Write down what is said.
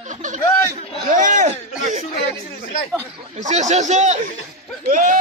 होसो होसो।